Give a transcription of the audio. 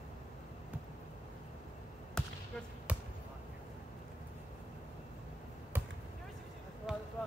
よし。